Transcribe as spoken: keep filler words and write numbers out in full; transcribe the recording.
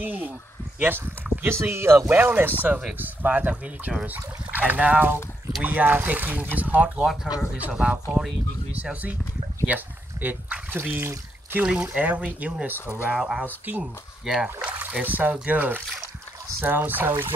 Yes, you see a wellness service by the villagers, and now we are taking this hot water. Is about forty degrees Celsius. Yes, it to be killing every illness around our skin. Yeah, it's so good, so so good.